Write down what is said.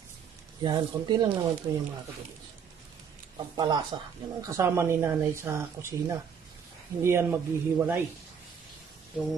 Yan, konti lang naman ito yung mga kadubits. Pampalasa. Yan ang kasama ni nanay sa kusina. Hindi yan maghihiwalay. Yung